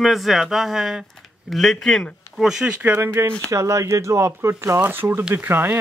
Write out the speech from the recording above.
में ज़्यादा हैं, लेकिन कोशिश करेंगे इंशाल्लाह ये जो आपको 4 सूट दिखाए।